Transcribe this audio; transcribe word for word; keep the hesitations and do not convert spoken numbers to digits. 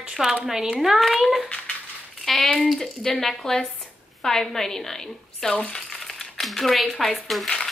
twelve ninety-nine, and the necklace five ninety-nine. So great price for